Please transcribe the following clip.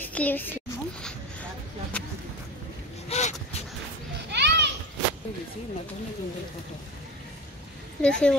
Sleeves. This is.